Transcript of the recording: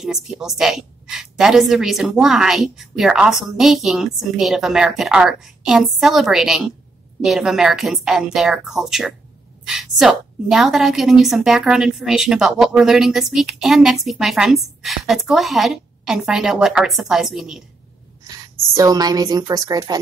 Peoples Day. That is the reason why we are also making some Native American art and celebrating Native Americans and their culture. So now that I've given you some background information about what we're learning this week and next week, my friends, let's go ahead and find out what art supplies we need. So my amazing first grade friends,